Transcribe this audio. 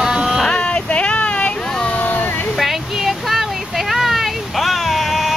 Hi, say hi. Hi. Frankie and Chloe, say hi. Hi.